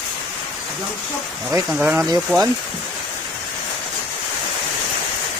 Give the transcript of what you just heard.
Okay, tanggalan natin yung upuan.